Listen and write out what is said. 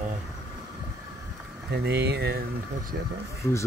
Penny and what's the other one?